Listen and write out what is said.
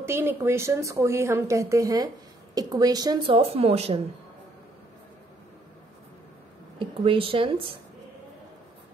तीन इक्वेशंस को ही हम कहते हैं equations of motion. Equations।